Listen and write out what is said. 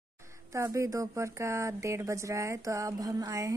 तो अभी दोपहर का 1:30 बज रहा है। तो अब हम आए हैं।